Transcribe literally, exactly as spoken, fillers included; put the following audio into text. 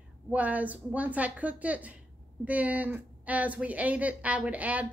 was once I cooked it, then as we ate it, I would add